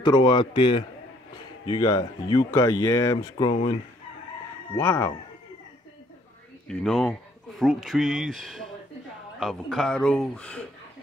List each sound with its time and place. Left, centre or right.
0.0 s speech: centre
4.7 s speech: centre
6.7 s speech: centre